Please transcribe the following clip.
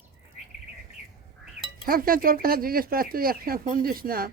সবসময় তোর কথা জিজ্ঞেস করা, তুই একসময় ফোন this না।